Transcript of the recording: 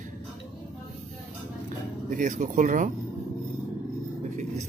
देखिए इसको खोल रहा हूँ। देखिए इस